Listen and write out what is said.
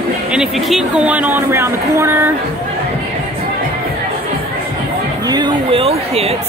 And if you keep going on around the corner, you will hit